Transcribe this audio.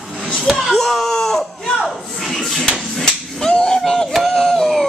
Whoa! Oh my God!